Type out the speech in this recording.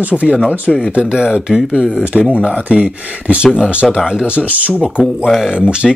Sofia Nolsøe, den der dybe stemme, hun har, de synger så dejligt, og så super god musik.